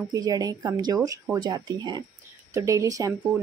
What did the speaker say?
की जड़ें कमज़ोर हो जाती हैं। तो डेली शैम्पू।